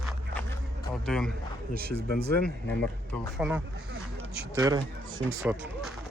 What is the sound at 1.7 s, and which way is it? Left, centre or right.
Speech, right.